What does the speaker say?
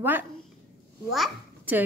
What? What?